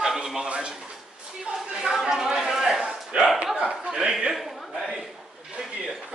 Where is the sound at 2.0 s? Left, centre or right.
Centre.